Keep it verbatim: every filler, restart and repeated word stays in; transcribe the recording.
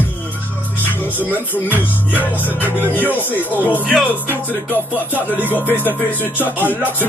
She wants a man from Niz. Yo, I said, baby, let me yo, say, oh. Yo, just go to the gov, fuck Chuck, nearly got face to face with Chucky.